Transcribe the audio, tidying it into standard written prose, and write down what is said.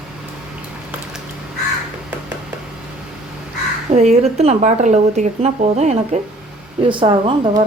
இதை இருத்து நான் பாட்டிலில் ஊற்றிக்கிட்டேன்னா போதும், எனக்கு யூஸ் ஆகும். இந்த.